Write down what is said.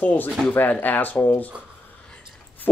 Holes that you've had, assholes.